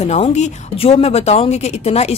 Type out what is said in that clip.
बनाऊंगी, जो मैं बताऊंगी कि इतना।